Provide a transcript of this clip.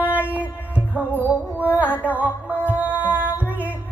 เขาว่าดอกไม้